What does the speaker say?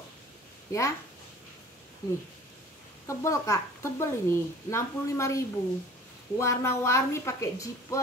Ya. Nih. Tebel Kak, tebel ini 65.000. Warna-warni pakai zipper.